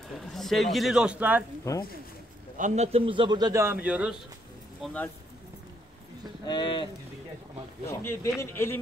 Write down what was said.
Sevgili dostlar, anlatımımıza burada devam ediyoruz. Onlar şimdi benim elim.